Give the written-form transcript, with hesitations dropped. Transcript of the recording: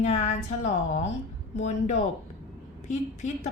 งานฉลองมณฑป พิพิธ